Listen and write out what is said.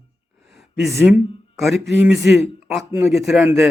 Bizim garipliğimizi aklına getiren de.